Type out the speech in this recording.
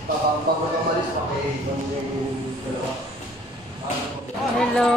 Bago ka umalis, pakiiwan mo yung dalawa. Hello.